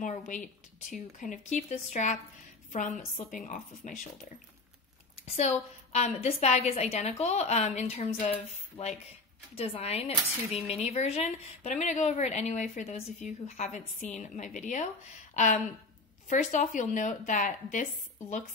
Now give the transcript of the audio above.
More weight to kind of keep the strap from slipping off of my shoulder. So this bag is identical in terms of like design to the mini version, but I'm going to go over it anyway for those of you who haven't seen my video. First off, you'll note that this looks